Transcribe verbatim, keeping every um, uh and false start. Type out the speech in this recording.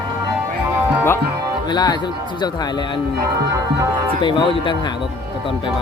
บ่เวลาชุบเจ้าถ่ายเลยอัน สิไปเว้าอยู่ต่างหากบ่ก็ตอนไปเว้า